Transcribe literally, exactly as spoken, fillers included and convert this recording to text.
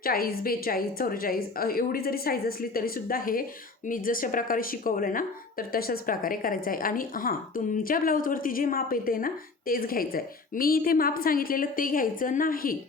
चाळीस, बेचाळीस, चौवेचाळीस एवढी जरी साईज असली तरीसुद्धा हे मी जशा प्रकारे शिकवलं ना तर तशाच प्रकारे करायचं आहे. आणि हां, तुमच्या ब्लाऊजवरती जे माप येते ना तेच घ्यायचं आहे. मी इथे माप सांगितलेलं ते घ्यायचं नाही.